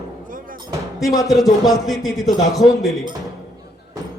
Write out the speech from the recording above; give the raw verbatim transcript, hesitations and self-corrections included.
ती मात्र जोपासली, ती तिथं दाखवून दिली.